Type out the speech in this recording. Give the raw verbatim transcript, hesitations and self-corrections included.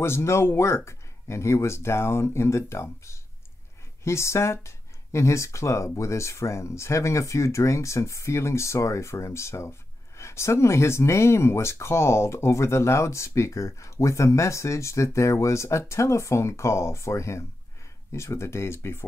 Was no work, and he was down in the dumps. He sat in his club with his friends, having a few drinks and feeling sorry for himself. Suddenly his name was called over the loudspeaker with a message that there was a telephone call for him. These were the days before.